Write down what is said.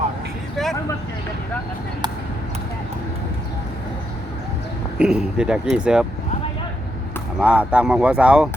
พี่ดักกี้เสิร์ฟ มาตั้งมาหัวเสา